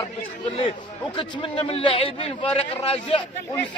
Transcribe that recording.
ربي تغفر ليه. وكنتمنى من اللاعبين فريق الرجاء.